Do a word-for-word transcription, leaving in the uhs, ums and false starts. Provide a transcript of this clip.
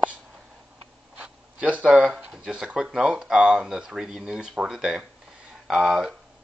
Just a, just a quick note on the three D news for today. Uh,